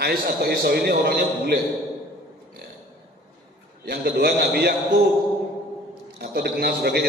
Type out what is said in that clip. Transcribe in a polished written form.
Ais atau Esau ini orangnya bule. Ya. Yang kedua Nabi Yakub atau dikenal sebagai